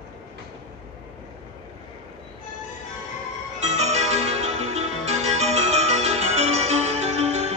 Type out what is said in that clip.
(no speech)